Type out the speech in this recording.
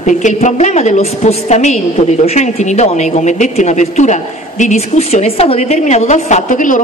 Perché il problema dello spostamento dei docenti inidonei, come detto in apertura di discussione, è stato determinato dal fatto che loro